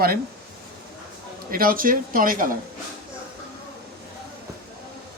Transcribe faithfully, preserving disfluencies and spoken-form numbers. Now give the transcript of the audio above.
পারেন। এটা হচ্ছে টরে কালার।